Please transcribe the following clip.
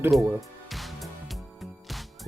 부드러워요.